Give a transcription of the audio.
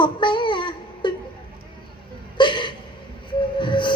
แม่